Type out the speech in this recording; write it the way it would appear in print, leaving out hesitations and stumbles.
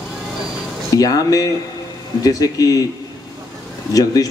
यहाँ में जैसे कि जगदीश।